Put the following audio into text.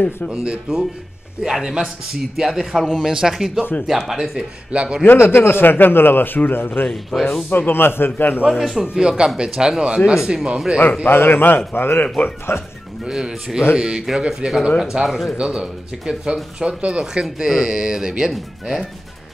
Donde tú, además, si te ha dejado algún mensajito, te aparece. La Yo lo tengo sacando la basura al rey, pues un poco más cercano. Porque es un tío campechano al máximo, hombre. Bueno, padre más, padre, pues padre. Sí, creo que friega los cacharros y todo. Sí que son todo gente de bien, ¿eh?